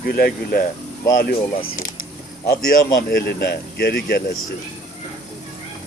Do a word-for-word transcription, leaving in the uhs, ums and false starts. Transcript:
Güle güle vali olasın. Adıyaman eline geri gelesin.